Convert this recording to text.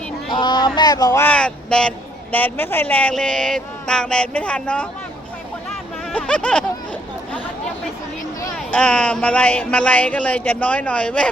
อ๋อแม่บอกว่าแดดแดดไม่ค่อยแรงเลยตากแดดไม่ทันเนาะ ไปโคราชมา แล้วก็เตรียมไปสุรินทร์ด้วย มาลัยก็เลยจะน้อยหน่อยแม่